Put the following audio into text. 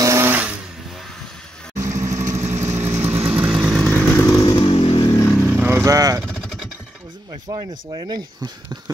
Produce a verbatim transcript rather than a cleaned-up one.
How was that? Wasn't my finest landing.